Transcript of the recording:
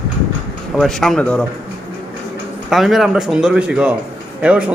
আবার সামনে ধরো। তামিমের আমরা সুন্দর বেশি গো, এও।